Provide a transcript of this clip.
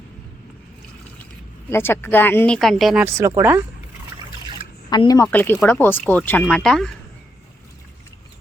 ఇలా చక్కగా అన్ని కంటైనర్స్లో కూడా అన్ని మొక్కలకి కూడా పోసుకోవచ్చు అనమాట.